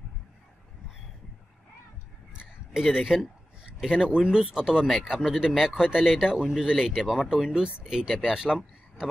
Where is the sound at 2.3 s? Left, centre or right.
Centre.